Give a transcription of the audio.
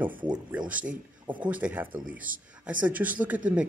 Afford real estate. Of course they have to lease. I said, just look at the